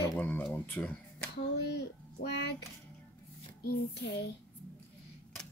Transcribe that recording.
Have one in that one too. Poliwag, Inkay.